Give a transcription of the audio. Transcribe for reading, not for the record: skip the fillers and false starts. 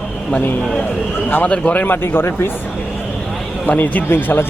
মানে আমাদের ঘরের মাটি, ঘরের পিচ, মানে জিতবে ইনশাল্লাহ।